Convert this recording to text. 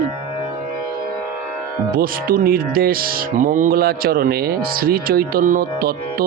বস্তু নির্দেশ মঙ্গলাচরণে শ্রীচৈতন্য তত্ত্ব।